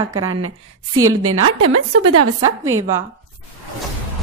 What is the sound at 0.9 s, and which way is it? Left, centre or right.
A woman's voice, right.